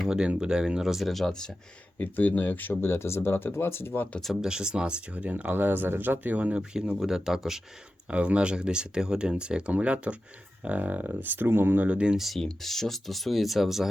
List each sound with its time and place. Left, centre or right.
0.1 s speech: centre
2.0 s speech: left
4.4 s speech: centre
7.0 s speech: centre
8.0 s speech: right
11.9 s speech: centre
12.1 s speech: centre